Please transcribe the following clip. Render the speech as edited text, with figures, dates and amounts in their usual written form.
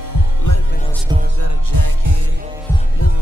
Living on stars, got a jacket. Moving.